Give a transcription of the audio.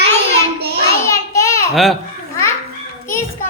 అంటే ఆ? తీసుకో.